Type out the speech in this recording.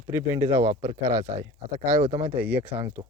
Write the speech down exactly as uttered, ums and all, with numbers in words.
प्रिपेंडीचा वापर करायचा आहे. आता काय होतं माहिती आहे, एक सांगतो.